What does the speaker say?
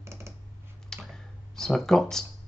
So I've got